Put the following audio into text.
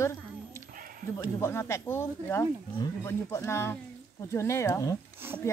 Njupuk-njupukno tekku ya. Njupuk-njupukno bojone ya.